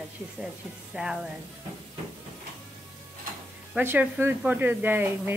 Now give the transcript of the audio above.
She said she's salad. What's your food for today,